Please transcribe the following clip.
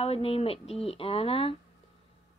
I would name it Deanna.